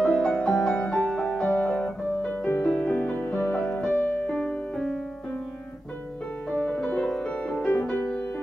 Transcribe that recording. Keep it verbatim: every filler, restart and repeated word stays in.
(no speech)